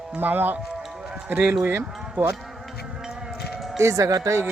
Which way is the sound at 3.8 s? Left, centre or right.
Right.